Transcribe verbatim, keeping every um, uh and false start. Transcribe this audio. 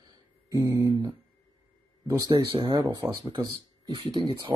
in those days ahead of us, because if you think it's hard.